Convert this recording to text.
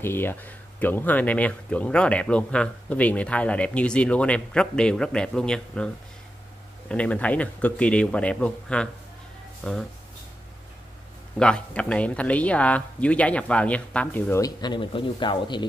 Thì chuẩn ha anh em nha, chuẩn rất là đẹp luôn ha. Cái viền này thay là đẹp như zin luôn anh em, rất đều rất đẹp luôn nha. Đó. Anh em mình thấy nè, cực kỳ đều và đẹp luôn ha. Đó. Rồi cặp này em thanh lý dưới giá nhập vào nha, 8,5 triệu. Anh em mình có nhu cầu thì liên